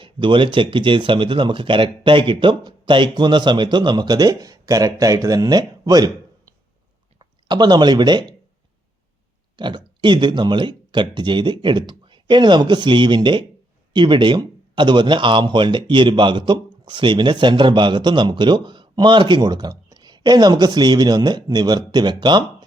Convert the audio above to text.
ഇതുപോലെ ചെക്ക് ചെയ്യുന്ന സമയത്ത് നമുക്ക് കറക്റ്റായി കിട്ടും. തയ്ക്കുന്ന സമയത്തും നമുക്കത് കറക്റ്റായിട്ട് തന്നെ വരും. അപ്പോൾ നമ്മളിവിടെ കേട്ടോ, ഇത് നമ്മൾ കട്ട് ചെയ്ത് എടുത്തു. ഇനി നമുക്ക് സ്ലീവിന്റെ ഇവിടെയും അതുപോലെ തന്നെ ആം ഹോളിന്റെ ഈ ഒരു ഭാഗത്തും സ്ലീവിന്റെ സെൻട്രൽ ഭാഗത്തും നമുക്കൊരു മാർക്കിംഗ് കൊടുക്കണം. ഇനി നമുക്ക് സ്ലീവിനൊന്ന് നിവർത്തി വെക്കാം.